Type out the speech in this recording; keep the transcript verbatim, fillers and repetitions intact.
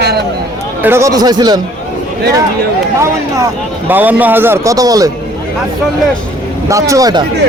এটা কত চাইছিলেন? বাউান্ন হাজার। কত বলে? দাঁতছে কয়টা?